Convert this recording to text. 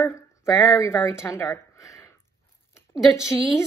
Very, very tender. The cheese.